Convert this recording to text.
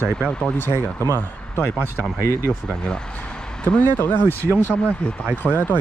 就係比較多啲車嘅，咁啊都係巴士站喺呢個附近嘅啦。咁呢一度咧去市中心咧，其實大概咧都係。